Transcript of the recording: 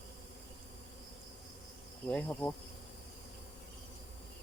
สวยครับผม